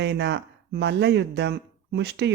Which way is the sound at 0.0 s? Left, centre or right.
Right.